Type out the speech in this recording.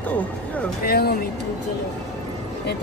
Ito. Yeah. Kaya nga may itlog sa loob. Ito.